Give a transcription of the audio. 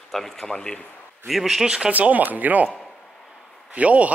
Damit kann man leben. Nebelschluss kannst du auch machen, genau. Jo.